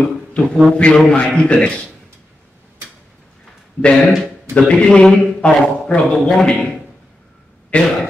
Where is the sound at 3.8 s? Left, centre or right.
Left.